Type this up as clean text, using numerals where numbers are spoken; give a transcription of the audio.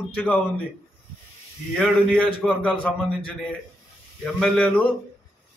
పూర్తిగా ఉంది. ఈ 7 నియోజకవర్గాలకు సంబంధించిన ఎమ్మెల్యేలు.